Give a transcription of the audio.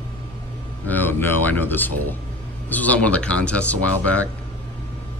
Oh no, I know this hole. This was on one of the contests a while back.